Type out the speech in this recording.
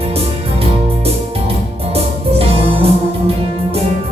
사는 게.